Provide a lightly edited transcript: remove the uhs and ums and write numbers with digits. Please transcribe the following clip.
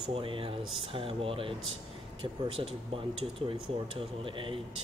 40 amps, high voltage, capacitor 1, 2, 3, 4, total 8.